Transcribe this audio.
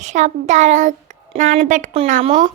శబ్దాలు నానబెట్టుకున్నాము.